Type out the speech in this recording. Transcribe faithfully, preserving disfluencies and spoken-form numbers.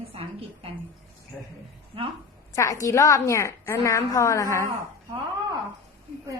ภาษาอังกฤษกัน เนาะ สระกี่รอบเนี่ยแล้วน้ำพอเหรอคะ พอไม่เปลือง.